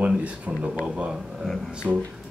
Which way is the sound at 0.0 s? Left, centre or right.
Right.